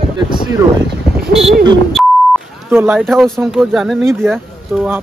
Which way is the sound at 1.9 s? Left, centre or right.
Centre.